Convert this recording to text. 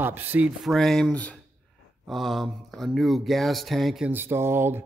Top seat frames, a new gas tank installed.